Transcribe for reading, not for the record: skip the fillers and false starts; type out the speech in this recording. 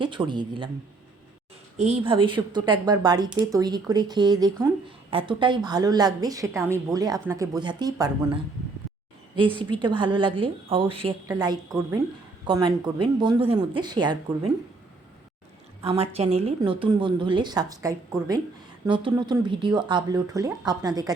ছড়িয়ে দিলাম। এইভাবে শুক্তোটা একবার বাড়িতে তৈরি করে খেয়ে দেখুন, এতটাই ভালো লাগবে সেটা আমি বলে আপনাকে বোঝাতেই পারবো না। রেসিপিটা ভালো লাগলে অবশ্যই একটা লাইক করবেন, কমেন্ট করবেন, বন্ধুদের মধ্যে শেয়ার করবেন। আমার চ্যানেলে নতুন বন্ধু হলে সাবস্ক্রাইব করবেন। নতুন নতুন ভিডিও আপলোড হলে আপনাদের কাছে।